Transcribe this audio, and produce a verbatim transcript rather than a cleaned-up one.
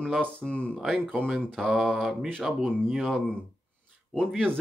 Lassen, ein Kommentar, mich abonnieren und wir